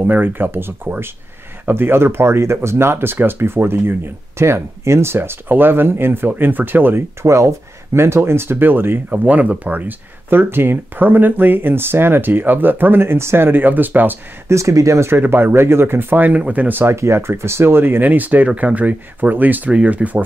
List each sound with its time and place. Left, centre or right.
0.0 s speech: right
7.2 s speech: right
9.1 s speech: right
14.5 s speech: right
15.1 s speech: right
16.9 s speech: right